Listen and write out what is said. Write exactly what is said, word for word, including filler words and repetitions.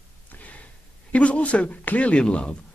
He was also clearly in love.